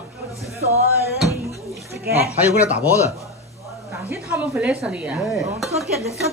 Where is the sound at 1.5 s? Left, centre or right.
Centre.